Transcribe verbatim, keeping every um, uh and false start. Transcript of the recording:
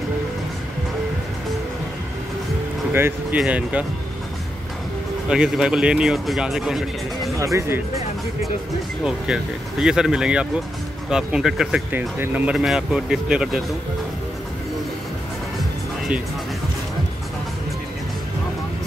तो गाइस ये है इनका, अगर किसी भाई को लेनी हो तो यहाँ से कॉन्टेक्ट कर सकते हैं। अभी जी ओके ओके, तो ये सर मिलेंगे आपको, तो आप कॉन्टेक्ट कर सकते हैं इनसे। नंबर मैं आपको डिस्प्ले कर देता हूँ। ठीक।